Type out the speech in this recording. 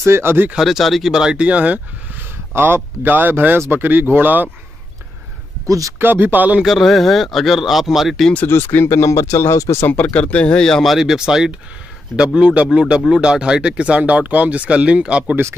से अधिक हरे चारे की वैरायटियां हैं। आप गाय, भैंस, बकरी, घोड़ा कुछ का भी पालन कर रहे हैं, अगर आप हमारी टीम से जो स्क्रीन पर नंबर चल रहा है उस पर संपर्क करते हैं या हमारी वेबसाइट www.hitechkisan.com जिसका लिंक आपको